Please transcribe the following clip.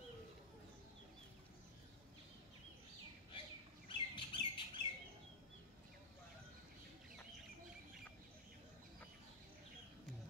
(no speech)